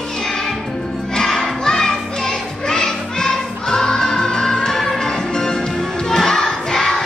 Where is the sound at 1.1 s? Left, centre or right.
Centre.